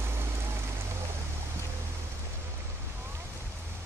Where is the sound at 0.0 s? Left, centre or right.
Right.